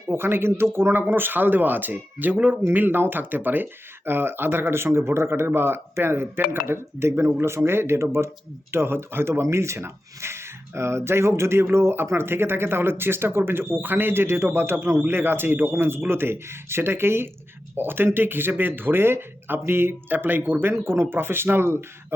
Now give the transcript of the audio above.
ওখানে কিন্তু কোনো না কোনো সাল দেওয়া আছে, যেগুলোর মিল নাও থাকতে পারে আধার কার্ডের সঙ্গে ভোটার কার্ডের বা প্যান কার্ডের। দেখবেন ওগুলোর সঙ্গে ডেট অফ বার্থটা হয়তো বা মিলছে না। যাই হোক, যদি এগুলো আপনার থেকে থাকে, তাহলে চেষ্টা করবেন যে ওখানে যে ডেট অফ বার্থটা আপনার উল্লেখ আছে এই ডকুমেন্টসগুলোতে, সেটাকেই অথেন্টিক হিসেবে ধরে আপনি অ্যাপ্লাই করবেন। কোনো প্রফেশনাল।